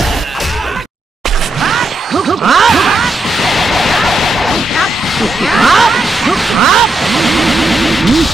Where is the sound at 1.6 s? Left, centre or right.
Right.